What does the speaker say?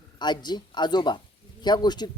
आजी आजोबा ह्या गोष्टी.